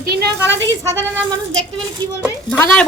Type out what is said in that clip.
তিন রকম কালার দেখি সাধারণ মানুষ দেখতে পেলে কি বলবে? ভাগার।